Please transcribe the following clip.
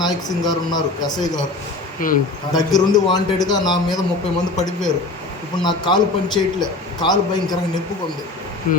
నాయక్ సింగ్ గారు ఉన్నారు, ఎస్ఐ గారు. దగ్గరుండి వాంటెడ్గా నా మీద 30 మంది పడిపోయారు. ఇప్పుడు నాకు కాలు పని చేయట్లే, కాలు భయంకరంగా నొప్పుకుంది.